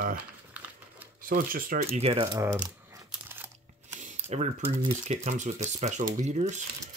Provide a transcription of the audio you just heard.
So let's just start. You get a every Previews kit comes with the special leaders.